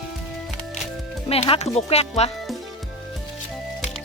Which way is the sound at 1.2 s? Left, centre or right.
Left.